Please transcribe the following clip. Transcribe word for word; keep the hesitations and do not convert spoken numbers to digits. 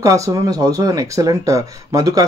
Madhukasavam is also an excellent uh, Madhuka.